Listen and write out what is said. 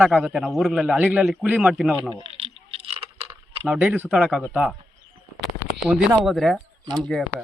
ಆಗುತ್ತೆ. ನಾವು ಊರುಗಳಲ್ಲಿ ಹಳ್ಳಿಗಳಲ್ಲಿ ಕೂಲಿ ಮಾಡಿ ತಿನ್ನೋರು ನಾವು. ನಾವು ಡೈಲಿ ಸುತ್ತಾಡೋಕ್ಕಾಗುತ್ತಾ? ಒಂದಿನ ಹೋದರೆ ನಮಗೆ.